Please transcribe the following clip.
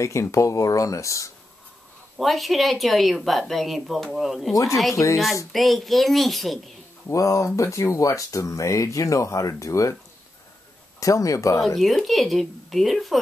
Making polvorones. Why should I tell you about making polvorones? Would you please? I do not bake anything. Well, but you watched them made. You know how to do it. Tell me about it. Well, you did it beautiful.